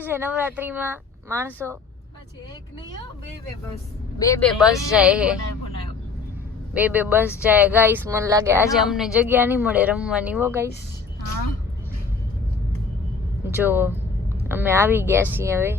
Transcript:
છે નવરાત્રીમાં માણસો. પછી એક નહીં હો, બે બે બસ. બે બે બસ જાય હે, બે બે બસ જાય ગાઈસ. મને લાગે આજે અમને જગ્યા નહીં મળે રમવાની હો ગાઈસ. હા. જો, અમે આવી ગયા છીએ હવે.